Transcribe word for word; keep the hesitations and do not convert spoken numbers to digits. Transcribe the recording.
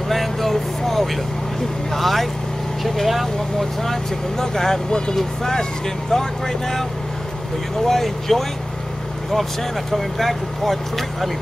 Orlando, Florida. All right, check it out one more time. Take a look. I had to work a little fast. It's getting dark right now. But you know what? Enjoy it. You know what I'm saying? I'm coming back with part three. I mean,